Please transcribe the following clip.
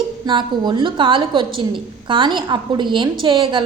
నాకు ఒళ్ళు కాలుకొచ్చింది. కాని అప్పుడు ఏం చేయగలను?